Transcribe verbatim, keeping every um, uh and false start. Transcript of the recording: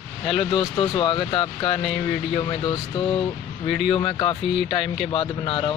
Hello दोस्तों, स्वागत है आपका नई वीडियो में। दोस्तों वीडियो मैं काफ़ी टाइम के बाद बना रहा हूँ।